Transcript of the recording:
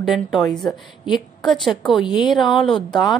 வுடன் டாய்ஸ் எக்கச்சக்கம் ஏராளம்.